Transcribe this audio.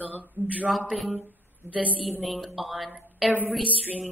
Dropping this evening on every streaming.